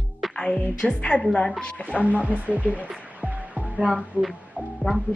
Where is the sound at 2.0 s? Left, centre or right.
Right.